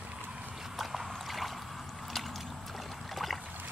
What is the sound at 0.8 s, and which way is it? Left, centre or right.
Boat, centre.